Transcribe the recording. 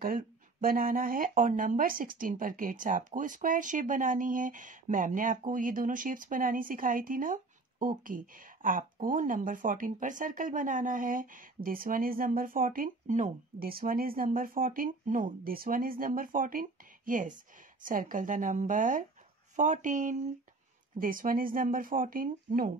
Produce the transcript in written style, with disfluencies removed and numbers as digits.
बनाना है और नंबर 16 पर किड्स आपको स्क्वायर शेप बनानी है। मैम ने आपको ये दोनों शेप्स बनानी सिखाई थी ना। ओके, आपको नंबर 14 पर सर्कल बनाना है। This one is number 14, no. This one is number 14, no. This one is number 14, yes. Circle the number 14. This one is number 14, no.